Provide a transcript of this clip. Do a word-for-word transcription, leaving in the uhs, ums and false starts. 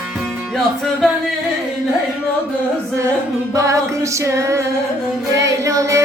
Yaktı beni Leyla kızım bakışın. Leylo.